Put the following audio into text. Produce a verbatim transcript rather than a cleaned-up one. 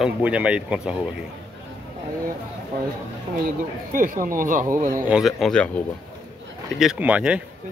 É um boi, né, mas de quantos arroba aqui? Aí, faz, família do... Fechando onze arroba, né? onze, onze arroba. Tem dias com mais, né?